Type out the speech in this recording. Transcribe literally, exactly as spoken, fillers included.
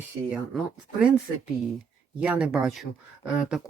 Росія. Ну, в принципі, я не бачу е, такого.